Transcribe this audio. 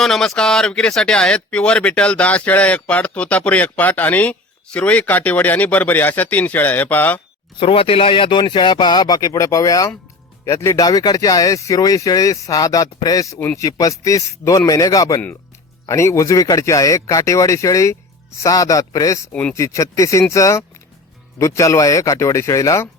नमस्कार. विक्रीसाठी आहेत प्युअर बिटल 10 शेळ्या एक पाट, तोतापुरी एक पाट आणि सिरोही, काटेवाडी आणि बरबरी अशा तीन शेळ्या आहे. पहा, सुरुवातीला या दोन शेळ्या पहा, बाकी पुढे पाहूया. यातली डावीकडची आहे सिरोही शेळी, 6 दात फ्रेश, उंची 35, 2 महिने गाभण. आणि उजवीकडची आहे काटेवाडी शेळी, 6 दात फ्रेश, उंची 36 इंच, दूध चालू आहे काटेवाडी शेळीला.